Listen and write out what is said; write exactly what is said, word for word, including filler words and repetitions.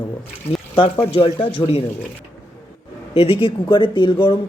নেব, তারপর জলটা ঝরিয়ে নেব। এদিকে কুকারে তেল গরম।